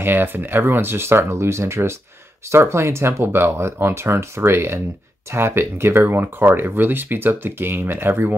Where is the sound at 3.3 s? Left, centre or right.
Right.